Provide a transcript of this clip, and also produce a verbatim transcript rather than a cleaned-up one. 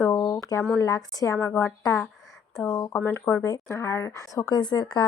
তো কেমন লাগছে আমার ঘরটা, তো কমেন্ট করবে। আর শোকেসের কাজ।